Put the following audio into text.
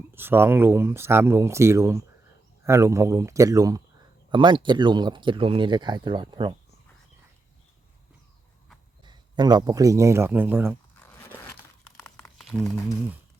สองหลุมสามหลุมสี่หลุม ห้าหลุมหกหลุมเจ็ดหลุม ประมาณเจ็ดหลุมครับเจ็ดหลุมนี่ได้ขายตลอดพี่น้อง ยังดอกบรอกโคลีใหญ่ดอกหนึ่งพี่น้อง